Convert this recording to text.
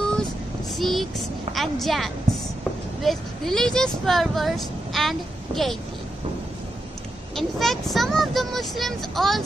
Sikhs and Jains with religious fervor and gaiety. In fact, some of the Muslims also